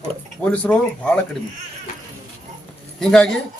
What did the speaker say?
ಪೊಲೀಸರು ಭಾಳ ಕಡಿಮೆ. ಹೀಗಾಗಿ.